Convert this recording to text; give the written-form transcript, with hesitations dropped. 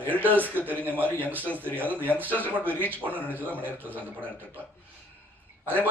எல்டர்ஸ்க்கு தெரிஞ்ச மாதிரி யங்ஸ்டர்ஸ் தெரியாது. அந்த யங்ஸ்டர்ஸ் கொண்டு போய் ரீச் பண்ணணும்னு நினச்சி தான் மணிரத்னம் சார் அந்த படம் எடுத்திருப்பார். அதே மாதிரி.